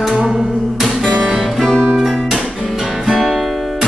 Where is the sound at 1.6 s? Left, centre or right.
Centre.